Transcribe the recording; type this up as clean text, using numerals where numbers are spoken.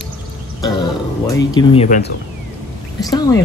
Why are you giving me a pencil? It's not only a